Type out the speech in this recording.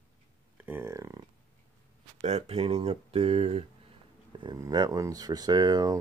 And that painting up there, and that one's for sale.